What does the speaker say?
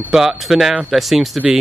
But for now, there seems to be